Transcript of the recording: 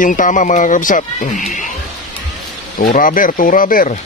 Yung tama mga kabsat. Two rubber, two rubber.